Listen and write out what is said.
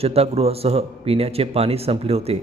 स्वच्छतागृहासह पिण्याचे पाणी संपले होते.